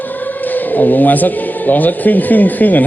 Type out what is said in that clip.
เอาลงมาสักลองสักครึ่งครึ่งครึ่งอะนะ